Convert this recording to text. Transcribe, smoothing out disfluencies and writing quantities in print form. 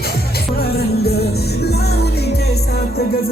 रंग लावणी केसात गज.